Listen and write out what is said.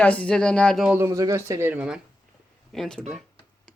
Size de nerede olduğumuzu gösterelim hemen. Enter'da.